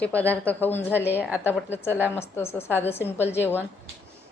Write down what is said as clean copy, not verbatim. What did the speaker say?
पदार्थ खाऊन झाले. आता म्हटलं चला मस्त असं साधं सिंपल जेवण.